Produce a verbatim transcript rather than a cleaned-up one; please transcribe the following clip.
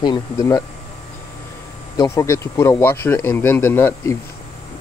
The nut. Don't forget to put a washer and then the nut if.